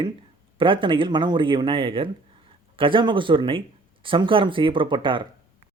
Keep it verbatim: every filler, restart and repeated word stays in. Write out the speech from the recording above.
பிரார்த்தனையில் மனமுருகிய விநாயகர் கஜமுகாசுரனை சம்ஹாரம் செய்ய புறப்பட்டார்.